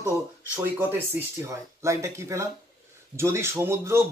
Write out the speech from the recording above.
সৈকতের সৃষ্টি হয়। লাইনটা কি পেলাম? যদি সমুদ্র